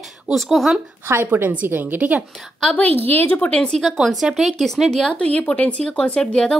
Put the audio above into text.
उसको हम high potency कहेंगे, ठीक है। अब ये जो पोटेंसी का कॉन्सेप्ट है किसने दिया, तो ये पोटेंसी का कॉन्सेप्ट दिया था।